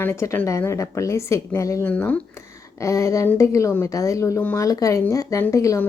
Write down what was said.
കാണിച്ചിട്ടുണ്ടായിരുന്നു. ഇടപ്പള്ളി സിഗ്നലിൽ നിന്നും 2 കിലോമീറ്റർ, അതായത് ലുലു മാൾ കഴിഞ്ഞ് 2 കിലോമീറ്റർ.